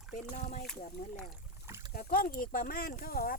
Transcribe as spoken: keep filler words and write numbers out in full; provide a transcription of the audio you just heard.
เป็นหน่อไม้เกือบหมดแล้ว ก็คงอีกประมาณเขาบอกว่า